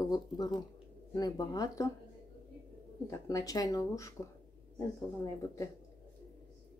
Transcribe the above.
Беру небагато, так, на чайну ложку він повинен бути.